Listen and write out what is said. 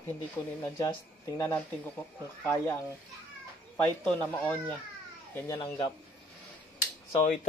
Hindi ko in-adjust. Tingnan natin kung kaya ang Python na Maeonia. Ganyan ang gap. So ito.